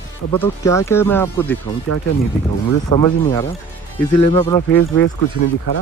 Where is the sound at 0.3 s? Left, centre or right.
Centre.